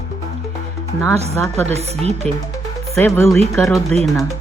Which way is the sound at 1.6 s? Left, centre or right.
Centre.